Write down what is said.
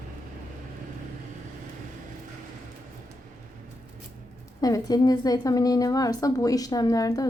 Evet, elinizde etamine iğne varsa bu işlemlerde